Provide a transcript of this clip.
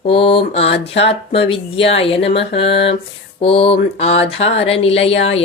ಓಂ ಆಧ್ಯಾತ್ಮವಿದ್ಯಾಯ ನಮಃ. ಓಂ ಆಧಾರನಿಲಯಾಯ.